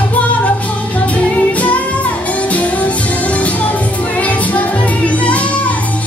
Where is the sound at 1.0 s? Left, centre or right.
Left.